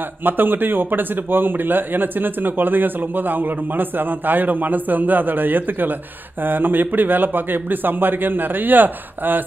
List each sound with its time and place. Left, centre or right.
0.2 s a man's voice: right